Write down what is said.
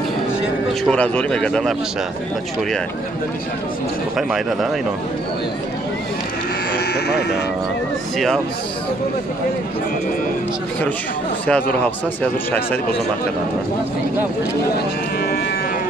4000 мегада нархша. На чория. Бухай майда да ино. Майда. Сияв. Короче, 3700, 3600 бозор нарх кардан.